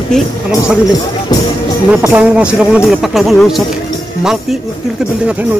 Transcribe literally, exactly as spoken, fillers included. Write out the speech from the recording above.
Alam sarili mga paklang mga sila mga paklang mga multi utility building at.